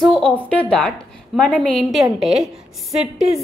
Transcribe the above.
So after that మనం ఏంటి అంటే